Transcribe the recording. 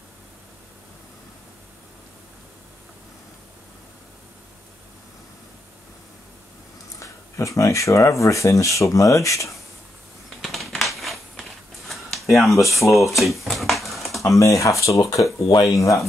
Just make sure everything's submerged. The amber's floating. I may have to look at weighing that